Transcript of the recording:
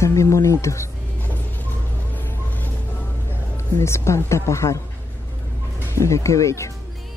Están bien bonitos. Un espantapájaro. Mira qué bello.